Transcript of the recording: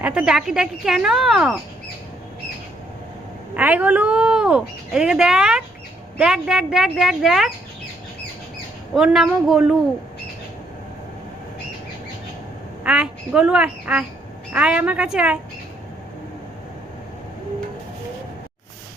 এত ডাকি ডাকি কেন? আয় গোলু, এদিকে দেখ দেখ দেখ দেখ দেখ দেখ, ওর নামও গোলু। আয় গোলু, আয় আয় আয়, আমার কাছে আয়।